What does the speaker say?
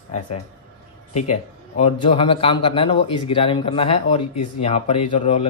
ऐसे, ठीक है। और जो हमें काम करना है ना वो इस गिरारे में करना है, और इस यहाँ पर ये जो रोल।